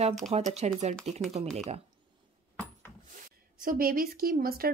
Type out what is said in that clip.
बहुत अच्छा रिजल्ट देखने को मिलेगा। सो बेबीज़ की मस्टर्ड।